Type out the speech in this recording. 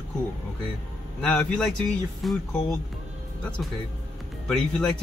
Cool, okay? Now, if you like to eat your food cold, that's okay. But if you like to